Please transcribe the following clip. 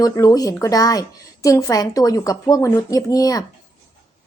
นุษย์รู้เห็นก็ได้ จึงแฝงตัวอยู่กับพวกมนุษย์เงียบๆ